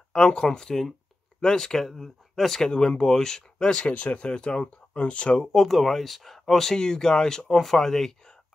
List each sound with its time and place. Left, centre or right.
0.1 s speech: left
1.9 s speech: centre
2.7 s speech: centre
5.5 s speech: centre
7.4 s speech: centre